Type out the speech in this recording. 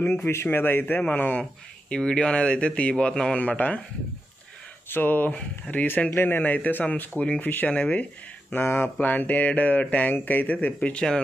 Schooling fish మీద అయితే మనం ఈ వీడియో అనేది అయితే తీయబోతున్నాం అనమాట. సో రీసెంట్లీ నేనైతే some schooling fish అనేవి నా ప్లాంటెడ్ ట్యాంక్ అయితే తెప్పించాను.